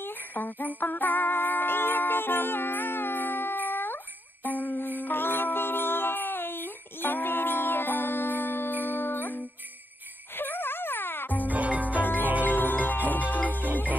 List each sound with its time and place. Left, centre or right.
0.0 s music: left
11.4 s music: right
12.4 s music: left